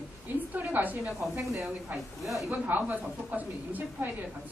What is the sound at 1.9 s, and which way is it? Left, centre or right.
Speech, centre.